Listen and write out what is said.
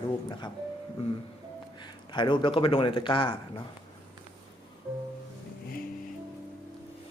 รูปนะครับ ถ่ายรูปแล้วก็ไปลงในตะกร้าเนาะ